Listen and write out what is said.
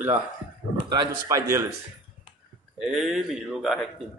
Lá, atrás dos pais deles. Ei, menino, lugar aqui.